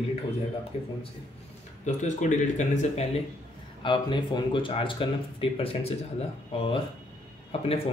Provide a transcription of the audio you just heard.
Delete हो जाएगा आपके फ़ोन से। दोस्तों इसको डिलीट करने से पहले आप अपने फ़ोन को चार्ज करना 50% से ज़्यादा और अपने फ़ोन।